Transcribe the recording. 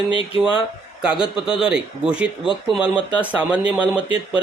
किंवा कागदपत्राद्वारे घोषित वक्फ मालमत्ता सामान्य मालमत्तेत परत.